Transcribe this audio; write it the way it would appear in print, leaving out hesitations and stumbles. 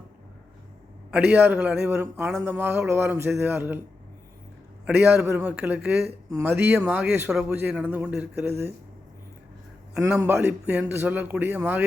அடியார்கள் அனைவரும் ஆனந்தமாக உழவாரம் செய்கிறார்கள். அடியார் பெருமக்களுக்கு மதிய மாகேஸ்வர பூஜை நடந்து கொண்டிருக்கிறது. அன்னம்பாளிப்பு என்று சொல்லக்கூடிய.